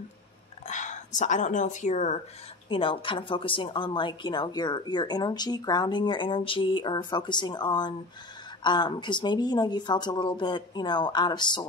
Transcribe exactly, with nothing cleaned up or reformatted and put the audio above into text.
So I don't know if you're, you know, kind of focusing on like, you know, your, your energy, grounding your energy, or focusing on, um, 'cause maybe, you know, you felt a little bit, you know, out of sorts.